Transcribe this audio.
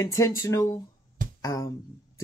Intentional.